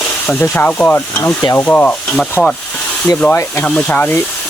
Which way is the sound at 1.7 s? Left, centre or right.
Left.